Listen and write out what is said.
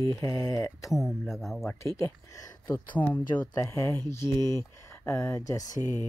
ये है थोम लगा हुआ, ठीक है। तो थोम जो होता है ये जैसे।